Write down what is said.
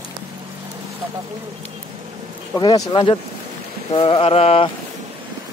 Oke guys, lanjut ke arah.